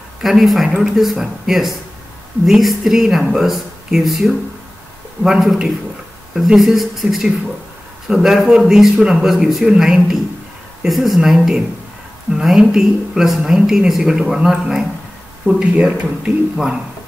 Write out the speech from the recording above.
Can we find out this one? Yes. These three numbers gives you 154. This is 64. So therefore these two numbers gives you 90. This is 19. 90 plus 19 is equal to 109. Put here 21.